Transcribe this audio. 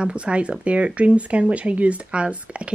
Sample size of their Dreamskin, which I used as a